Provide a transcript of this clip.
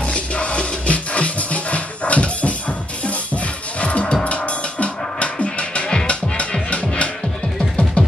(no speech)